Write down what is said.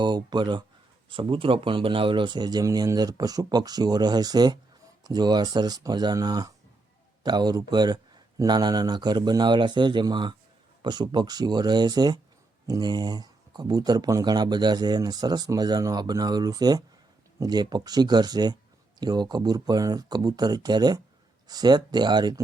ઉપર ચબૂતરો પણ બનાવેલો છે, જેમની અંદર પશુ પક્ષીઓ રહે છે. જો આ સરસ મજાના ટાવર ઉપર નાના નાના ઘર બનાવેલા છે, જેમાં પશુ પક્ષીઓ રહે છે ને કબૂતર પણ ઘણા બધા છે અને સરસ મજાનું આ બનાવેલું છે, જે પક્ષી ઘર છે. એવો કબૂતર અત્યારે છે તે આ રીતનું.